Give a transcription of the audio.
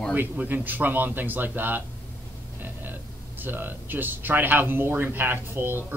We can trim on things like that. To just try to have more impactful